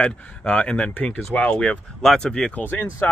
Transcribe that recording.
And then pink as well. We have lots of vehicles inside.